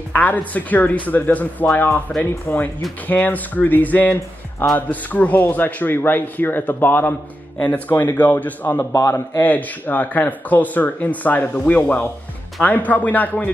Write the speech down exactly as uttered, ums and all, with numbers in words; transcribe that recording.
Added security so that it doesn't fly off at any point. You can screw these in. Uh, the screw hole is actually right here at the bottom, and it's going to go just on the bottom edge, uh, kind of closer inside of the wheel well. I'm probably not going to